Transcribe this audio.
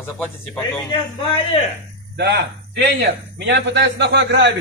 Заплатите потом. Вы меня звали? Да. Тренер, меня пытаются нахуй ограбить.